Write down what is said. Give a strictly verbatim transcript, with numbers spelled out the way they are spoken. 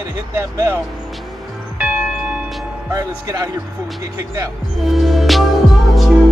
To hit that bell. All right, let's get out of here before we get kicked out.